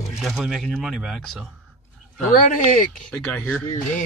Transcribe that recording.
You're definitely making your money back, so. Heretic! Big guy here.